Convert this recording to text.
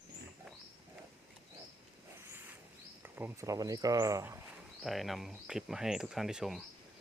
ครับผมสำหรับวันนี้ก็ได้นำคลิปมาให้ทุกท่านได้ชม